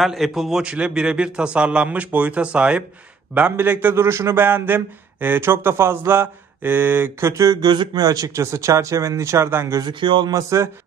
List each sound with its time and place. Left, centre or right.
0.0 s a man's voice: centre; by 3.9 s right
3.9 s speech: right
4.5 s speech: right
7.6 s speech: right
8.0 s speech: right
9.9 s speech: right
10.3 s speech: right